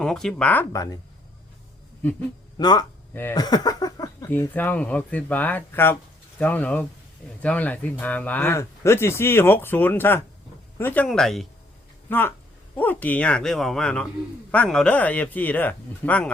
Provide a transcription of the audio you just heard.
60 บาทบาดนี้ เนาะ เออ ตีซอง 60 บาท ครับ ซองละ 15 บาท เออ หรือสิ 460 ซะ หรือจังใดเนาะ โอ้ย ตียากเด้อ เว้ามาเนาะ ฟังเอาเด้อ เอฟซีเด้อ ฟัง